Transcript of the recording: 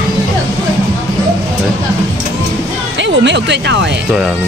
哎，我没有对到哎。对啊。